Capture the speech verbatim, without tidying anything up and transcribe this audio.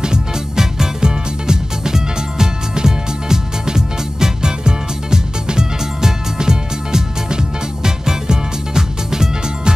(no speech)